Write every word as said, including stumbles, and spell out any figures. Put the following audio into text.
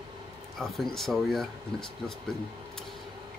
I think so, yeah. And it's just been.